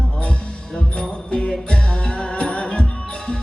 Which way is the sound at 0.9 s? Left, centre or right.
Left.